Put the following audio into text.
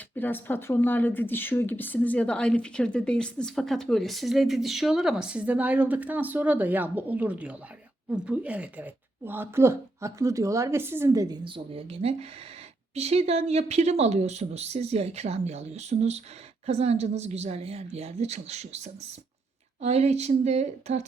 Biraz patronlarla didişiyor gibisiniz ya da aynı fikirde değilsiniz. Fakat böyle sizle didişiyorlar ama sizden ayrıldıktan sonra da ya bu olur diyorlar ya. Bu evet, bu haklı, haklı diyorlar ve sizin dediğiniz oluyor gene. Bir şeyden ya prim alıyorsunuz siz ya ikramiye alıyorsunuz. Kazancınız güzel eğer bir yerde çalışıyorsanız. Aile içinde tartışma.